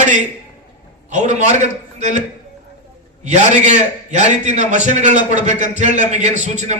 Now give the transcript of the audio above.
ಮಾಡಿ ಅವರ ಮಾರ್ಗದಲ್ಲಿ ಯಾರಿಗೆ ಯಾವ ರೀತಿಯ ಮಷಿನ್ಗಳನ್ನ ಕೊಡ್ಬೇಕಂತ ಹೇಳಿ ನಮಗೇನು ಸೂಚನೆ.